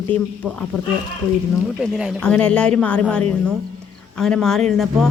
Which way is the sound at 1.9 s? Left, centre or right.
Centre.